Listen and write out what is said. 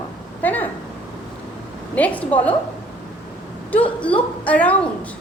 তাই না? নেক্সট বলো, to look around.